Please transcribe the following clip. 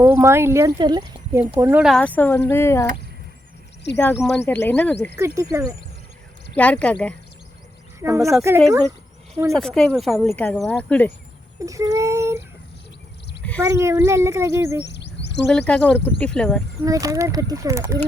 போகுமா இல்லையான்னு தெரில. என் பொண்ணோட ஆசை வந்து இதாகுமான்னு தெரில. என்னது அது? குட்டி ஃப்ளவர். யாருக்காக? நம்ம சப்ஸ்கிரைபர் ஃபேமிலிக்காகவா? குடு. குட்டி ஃப்ளவர் பாருங்க, உள்ள எல்லாம் கலர் இருக்குது. உங்களுக்காக ஒரு குட்டி ஃப்ளவர். உங்களுக்காக ஒரு குட்டி ஃப்ளவர்.